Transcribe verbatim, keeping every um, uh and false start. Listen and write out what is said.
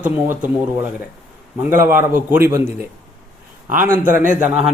ಮೂವತ್ತ್ಮೂರು ಒಳಗಡೆ ಮಂಗಳವಾರವೂ ಕೂಡಿ ಬಂದಿದೆ. ಆ ನಂತರನೇ ದನ.